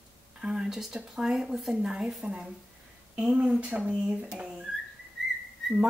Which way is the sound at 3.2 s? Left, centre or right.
Right.